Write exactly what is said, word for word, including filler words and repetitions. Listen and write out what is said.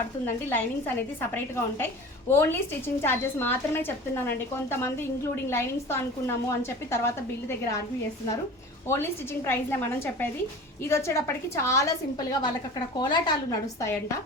పడుతుందండి. లైనింగ్స్ అనేది సపరేట్గా ఉంటాయి. Only stitching charges మాత్రమే చెప్తున్నానండి. కొంతమంది ఇంక్లూడింగ్ లైనింగ్స్తో అనుకున్నాము అని చెప్పి తర్వాత బిల్లు దగ్గర ఆర్గ్యూ చేస్తున్నారు. ఓన్లీ స్టిచ్చింగ్ ప్రైస్లే మనం చెప్పేది. ఇది వచ్చేటప్పటికి చాలా సింపుల్గా వాళ్ళకి అక్కడ కోలాటాలు నడుస్తాయంట.